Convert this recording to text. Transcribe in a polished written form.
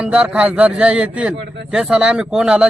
आमदार खासदार ज्या येतील ते सला आम्ही कोणाला.